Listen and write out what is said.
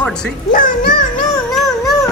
See? No, no, no, no, no.